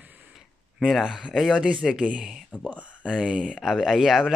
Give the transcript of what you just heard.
Mira, ellos dicen que ahí habla.